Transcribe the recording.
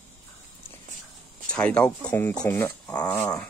拆到空空了啊！